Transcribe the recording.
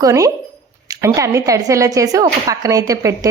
అంటే అన్ని తడిసేలా చేసి ఒక పక్కనైతే.